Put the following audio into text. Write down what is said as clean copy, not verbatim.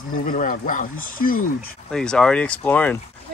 Moving around. Wow, he's huge. He's already exploring.